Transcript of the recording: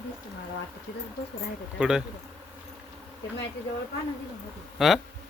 दिसतं मला वाटतं तिथंच बसू राहिले. कुठं? ते मॅची जवळ पाहा ना तिथं मध्ये. हा.